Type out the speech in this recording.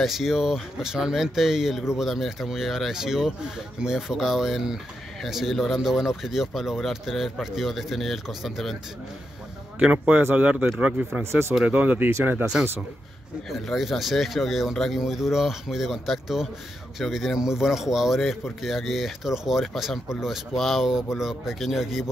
Agradecido personalmente y el grupo también está muy agradecido y muy enfocado en seguir logrando buenos objetivos para lograr tener partidos de este nivel constantemente. ¿Qué nos puedes hablar del rugby francés, sobre todo en las divisiones de ascenso? El rugby francés creo que es un rugby muy duro, muy de contacto. Creo que tienen muy buenos jugadores porque aquí todos los jugadores pasan por los espoirs o por los pequeños equipos.